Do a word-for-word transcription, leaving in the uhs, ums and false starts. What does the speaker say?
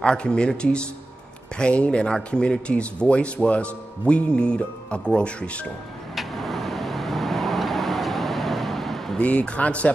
Our community's pain and our community's voice was, we need a grocery store. The concept